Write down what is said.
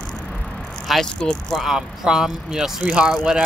High school prom, you know, sweetheart, whatever.